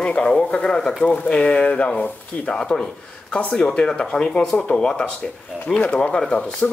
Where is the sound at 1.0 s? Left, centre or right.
Left.